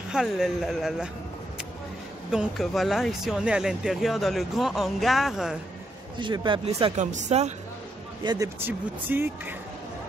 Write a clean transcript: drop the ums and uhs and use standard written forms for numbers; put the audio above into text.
Ah là là là là. Donc voilà, ici on est à l'intérieur dans le grand hangar, si je vais pas appeler ça comme ça. Il y a des petites boutiques.